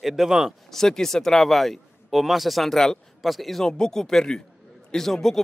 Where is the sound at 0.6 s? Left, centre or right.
Centre.